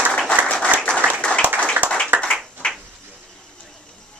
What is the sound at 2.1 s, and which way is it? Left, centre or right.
Clapping, right.